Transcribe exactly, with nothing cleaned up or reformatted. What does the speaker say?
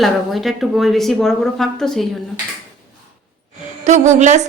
লাগাবো, এটা একটু বেশি বড় বড় ফাঁক তো সেই জন্য। তো বুগলাস।